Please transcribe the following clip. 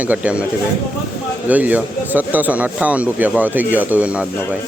ઘટે એમ નથી ભાઈ. જોઈ લ્યો, 1758 રૂપિયા ભાવ થઈ ગયો તુવેરનો આજનો ભાઈ.